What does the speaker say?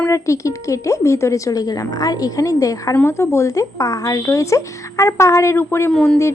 আমরা টিকিট কেটে ভেতরে চলে গেলাম। আর এখানে দেখার মতো বলতে পাহাড় রয়েছে, আর পাহাড়ের উপরে মন্দির।